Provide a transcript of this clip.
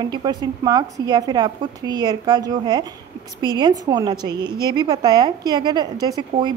70% marks या फिर आपको 3 ईयर का जो है एक्सपीरियंस होना चाहिए। ये भी बताया कि अगर जैसे कोई।